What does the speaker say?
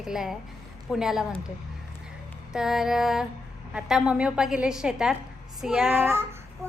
आहे पुण्याला म्हणतोय. तर आता मम्मी पप्पा गेले शेतात. सिया.